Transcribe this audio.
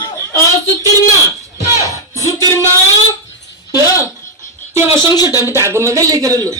ও সুতির মা, সুতির মা, তুই আমার সংসারটা আমি আগুন লাগাইলে করে।